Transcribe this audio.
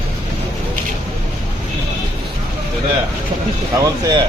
Towels.